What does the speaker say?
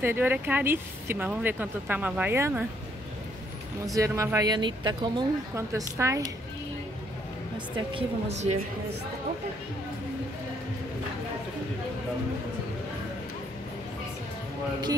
Interior é caríssima. Vamos ver quanto tá uma Havaiana? Vamos ver uma Havaianita comum, quanto está? Mas até aqui vamos ver como está. Opa.